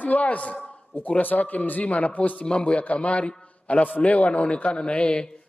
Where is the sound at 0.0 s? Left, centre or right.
Left.